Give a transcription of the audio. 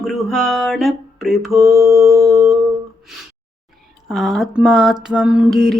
గృహాణ ప్రభో. ఆత్మా త్వం.